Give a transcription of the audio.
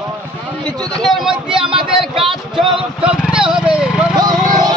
কিছুদিনের মধ্যে আমাদের কাজ চলতে হবে।